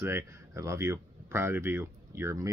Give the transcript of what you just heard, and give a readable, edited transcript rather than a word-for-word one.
Today. I love you. Proud of you. You're amazing.